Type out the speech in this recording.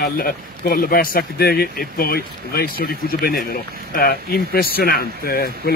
Al Col Barsac Dere e poi verso il rifugio Benevolo. Impressionante.